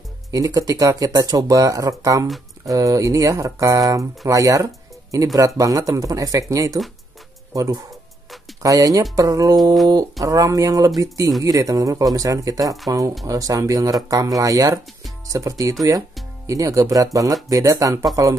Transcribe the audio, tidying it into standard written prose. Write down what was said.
Ini ketika kita coba rekam ini ya, rekam layar, ini berat banget teman-teman efeknya itu. Waduh, kayaknya perlu RAM yang lebih tinggi deh teman-teman kalau misalkan kita mau sambil ngerekam layar seperti itu ya. Ini agak berat banget, beda tanpa kalau.